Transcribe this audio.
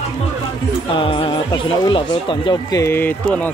Ta chỉ nói là tôi toàn giao kê tua nó.